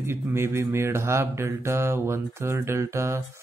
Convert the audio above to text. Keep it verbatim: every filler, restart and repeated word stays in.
It may be made half delta, one third delta.